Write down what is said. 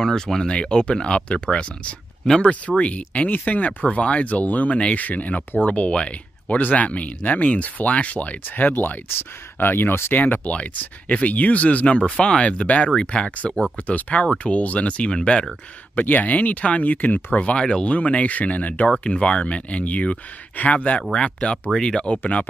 Owners when they open up their presents. Number 3, anything that provides illumination in a portable way. What does that mean? That means flashlights, headlights, stand-up lights. If it uses number 5, the battery packs that work with those power tools, then it's even better. But yeah, anytime you can provide illumination in a dark environment and you have that wrapped up, ready to open up,